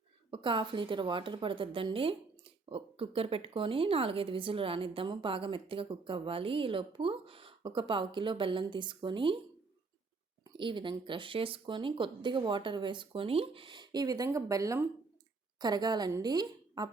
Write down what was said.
ఒక half litre water పడుతుందండి. Cooker పెట్టుకొని 4-5 విజిల్ రానిద్దాము. బాగా మెత్తగా కుక్ అవ్వాలి. ఈలోపు ఒక పావు కిలో బెల్లం తీసుకొని ఈ విధంగా క్రష్ చేసుకొని కొద్దిగా వాటర్ వేసుకొని ఈ విధంగా బెల్లం కరగాలండి.